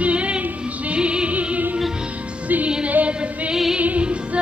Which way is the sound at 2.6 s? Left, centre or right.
Right.